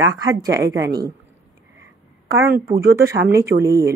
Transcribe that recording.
রাখার জায়গা নেই, কারণ পুজো তো সামনে চলেই এলো।